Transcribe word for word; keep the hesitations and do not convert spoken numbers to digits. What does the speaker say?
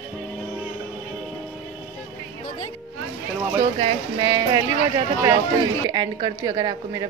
तो गाइस मैं पहली बार ज़्यादा पैसे यहीं पे एंड करती हूँ। अगर आपको मेरा।